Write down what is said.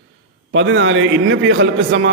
14. ഇന്ന ഫീ ഖൽഖി.